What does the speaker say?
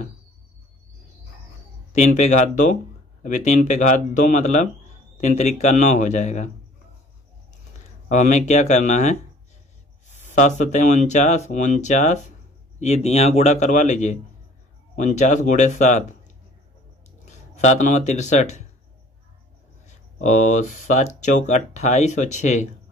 3 पे घात 2, अभी 3 पे घात 2 मतलब 3 तरीका 9 हो जाएगा। अब हमें क्या करना है, 7 सत्ते 49, 49 ये यहाँ गुणा करवा लीजिए, 49 गुणे 7, 7 9 63 और 7 चौक 28 और 6।